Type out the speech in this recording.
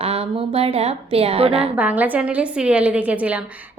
আম বাড়া পেয়ারা। কোনো এক বাংলা চ্যানেলের সিরিয়ালে দেখেছিলাম।